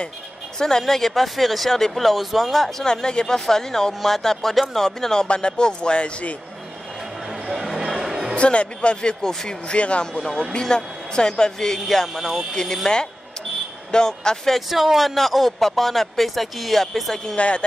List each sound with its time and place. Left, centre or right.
0.6 s speech: centre
2.8 s speech: centre
7.5 s music: centre
8.4 s a man's voice: left
9.2 s speech: centre
9.5 s a man's voice: left
10.5 s a man's voice: centre
12.1 s speech: centre
12.5 s speech: centre
14.7 s speech: centre
17.4 s a man's voice: left